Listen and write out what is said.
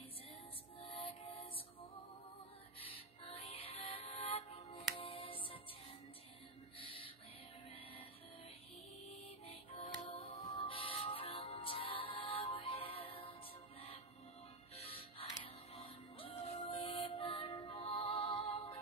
As black as coal, my happiness attend him wherever he may go. From Tower Hill to Blackwall, I'll wander, weep and moan.